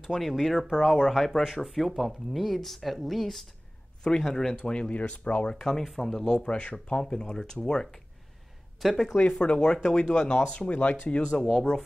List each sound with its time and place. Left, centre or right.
0.2 s speech: centre
0.9 s speech: centre
4.6 s speech: left
8.7 s speech: centre
9.1 s speech: left
11.3 s speech: centre